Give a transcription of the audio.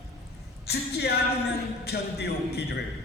죽지 아니면 견디옵기를.